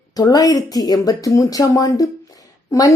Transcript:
983ஆம் ஆண்டு.